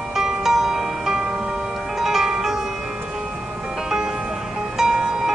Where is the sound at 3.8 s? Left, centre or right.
Centre.